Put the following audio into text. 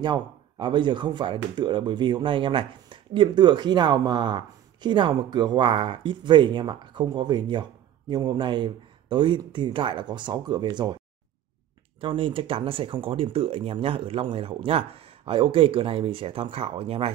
Nhau. Bây giờ không phải là điểm tựa là bởi vì hôm nay anh em này, điểm tựa khi nào mà cửa hòa ít về anh em ạ, không có về nhiều. Nhưng hôm nay tới thì lại là có 6 cửa về rồi, cho nên chắc chắn nó sẽ không có điểm tựa anh em nhá, ở Long ngày là hổ nhá. Đấy, ok, cửa này mình sẽ tham khảo anh em này.